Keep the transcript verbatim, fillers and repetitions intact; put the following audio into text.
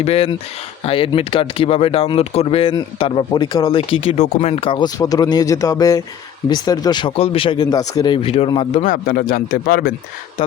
দিবেন, admit card কীভাবে download করবেন, তারপর পরীক্ষার হলে কী কী ডকুমেন্ট, কাগজপত্র নিয়ে যেতে হবে, বিস্তারিত সকল বিষয় কিন্তু আজকের এই ভিডিওর মাধ্যমে আপনারা জানতে পারবেন।